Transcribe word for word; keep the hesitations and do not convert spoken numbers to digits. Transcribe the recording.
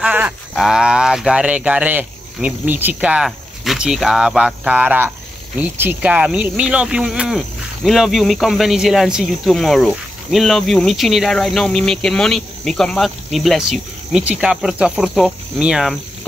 Ah, gare, gare. Mi, mi chica, mi chica, bacara. Mi chica, me, me love you. Mm. Me love you. Me come Venezuela and see you tomorrow. Me love you. Me Trinidad right now. Me making money. Me come back. Me bless you. Mi chica, porto, porto. Me um.